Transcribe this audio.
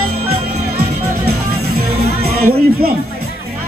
Where are you from?